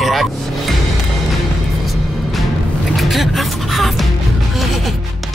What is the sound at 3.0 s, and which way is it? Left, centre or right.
Music, centre.